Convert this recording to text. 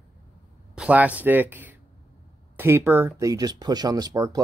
Plastic taper that you just push on the spark plug.